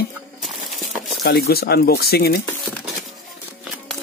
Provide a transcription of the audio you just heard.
Sekaligus unboxing ini.